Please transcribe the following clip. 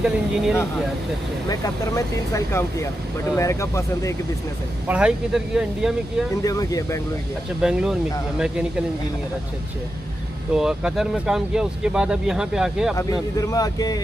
Engineering किया। अच्छा। मैं कतर में 3 साल काम किया, बट मेरे का पसंद है एक बिजनेस है। पढ़ाई किधर किया? इंडिया में किया? इंडिया में किया, बेंगलुरु किया। अच्छा, बेंगलोर में किया, मैकेनिकल इंजीनियर। अच्छा। तो कतर में काम किया, उसके बाद अब यहाँ पे आके अभी इधर में आके।